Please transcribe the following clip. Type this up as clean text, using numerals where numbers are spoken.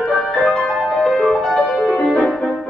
(no speech)